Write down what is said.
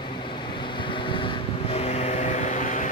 (no speech)